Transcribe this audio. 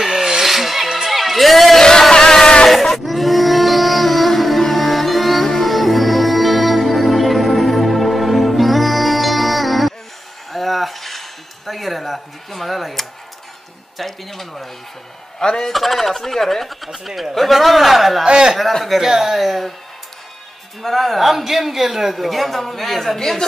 आया, कितना गिरेला, जितने मजा लग गया। चाय पीने मन हो रहा है। अरे चाय असली का रे? असली का। कोई बना रहा है? तेरा तो घर है। क्या यार? तुम्हारा हम गेम खेल रहे थे। गेम तो हम भी खेल रहे हैं। गेम तो।